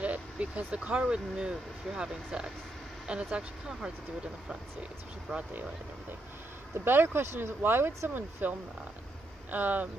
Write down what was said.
Because the car would move if you're having sex. And it's actually kind of hard to do it in the front seat, especially broad daylight and everything. The better question is, why would someone film that?